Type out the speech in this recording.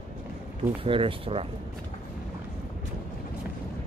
Buffet restaurant.